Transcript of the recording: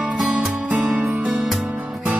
(no speech)